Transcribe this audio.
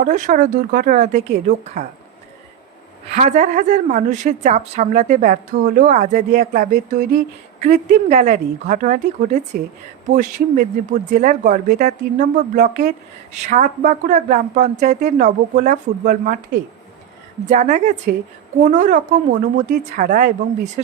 বড়সড় দুর্ঘটনা থেকে রক্ষা। হাজার হাজার মানুষের চাপ সামলাতে ব্যর্থ হলো আজাদিয়া ক্লাবের তৈরি কৃত্রিম গ্যালারি। ঘটনাটি ঘটেছে পশ্চিম মেদিনীপুর জেলার গড়বেতা 3 নম্বর ব্লকের সাতবাঁকুড়া গ্রাম পঞ্চায়েতের নবকোলা ফুটবল মাঠে। জানা গেছে, কোনো রকম অনুমতি ছাড়া এবং বিশেষ